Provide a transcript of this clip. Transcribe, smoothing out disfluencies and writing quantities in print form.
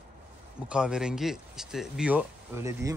Bu kahverengi işte bio, öyle diyeyim.